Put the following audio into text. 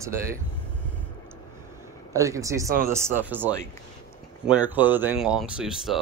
Today. As you can see, some of this stuff is like winter clothing, long sleeve stuff.